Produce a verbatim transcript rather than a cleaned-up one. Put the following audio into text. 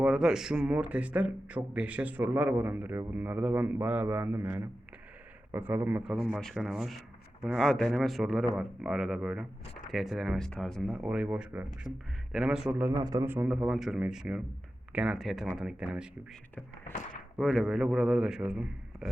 Bu arada şu mor testler çok dehşet sorular barındırıyor. Bunları da ben bayağı beğendim yani. Bakalım bakalım başka ne var. Bu ne? Aa, deneme soruları var arada böyle. T Y T denemesi tarzında. Orayı boş bırakmışım. Deneme sorularını haftanın sonunda falan çözmeyi düşünüyorum. Genel T Y T matematik denemesi gibi bir şey işte. Böyle böyle buraları da çözdüm.